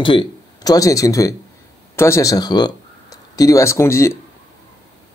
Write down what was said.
退、专线清退、专线审核、DDoS 攻击。